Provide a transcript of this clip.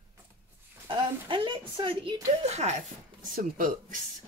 And let's say that you do have some books.